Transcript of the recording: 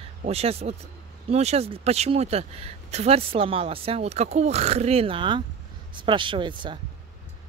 Вот сейчас, вот, ну сейчас почему эта тварь сломалась, а? Вот какого хрена, а? Спрашивается.